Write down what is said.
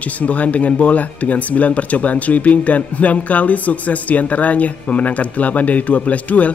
sentuhan dengan bola dengan 9 percobaan dribbling dan 6 kali sukses diantaranya, memenangkan 8 dari 12 duel.